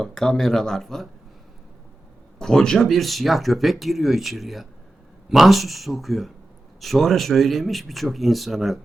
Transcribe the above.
Kameralar falan. Koca bir siyah köpek giriyor içeriye. Mahsus sokuyor. Sonra söylemiş birçok insana.